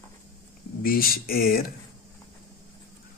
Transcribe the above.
20 এর।